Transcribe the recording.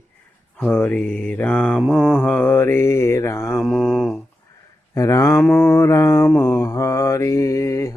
Hare Ram Hare Ram Ram Ram Hare.